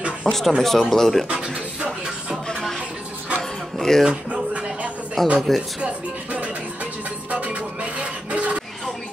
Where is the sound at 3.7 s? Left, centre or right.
Centre.